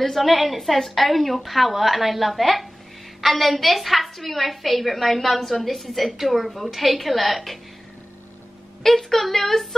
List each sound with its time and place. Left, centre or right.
0.0 s a woman's voice: centre
8.8 s a woman's voice: centre